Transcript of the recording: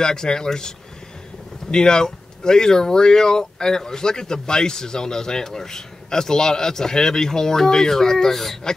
Jack's antlers. You know, these are real antlers. Look at the bases on those antlers. That's a lot. That's a heavy horn deer right there. That